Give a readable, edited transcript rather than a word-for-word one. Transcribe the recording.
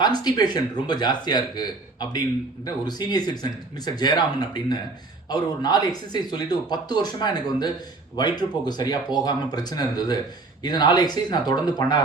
Constipation ரொம்ப ஜாஸ்தியாக இருக்குது அப்படின்னு ஒரு senior citizen mister Jayaraman அப்படின்னு அவர் ஒரு 4 எக்ஸசைஸ் சொல்லிட்டு ஒரு 10 வருஷமாக எனக்கு வந்து வயிற்றுப்போக்கு சரியாக போகாமல் பிரச்சனை இருந்தது. இந்த 4 எக்ஸசைஸ் நான் தொடர்ந்து பண்ண